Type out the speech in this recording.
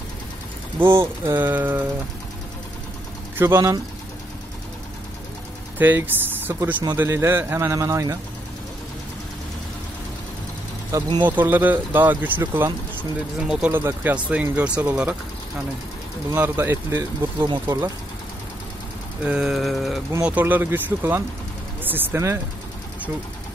Bu Küba'nın TX03 modeliyle hemen hemen aynı. Tabi bu motorları daha güçlü kılan, şimdi bizim motorla da kıyaslayın görsel olarak. Yani bunlar da etli butlu motorlar. Bu motorları güçlü kılan sistemi şu.